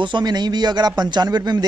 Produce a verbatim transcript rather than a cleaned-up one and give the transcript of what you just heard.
सौ में नहीं भी अगर आप पंचानवे रुपये में।